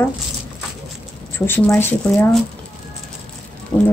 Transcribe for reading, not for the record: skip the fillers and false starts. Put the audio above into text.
조심하시고요. 오늘.